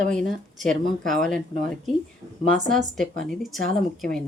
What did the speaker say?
చర్మం కావాలనుకున్న వారికి మసాజ్ స్టెప్ అనేది చాలా ముఖ్యమైనది.